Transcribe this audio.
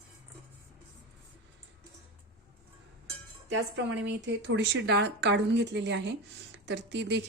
त्याचप्रमाणे मी इथे थोडीशी डाळ काढून घेतलेली आहे, तर ती देखील.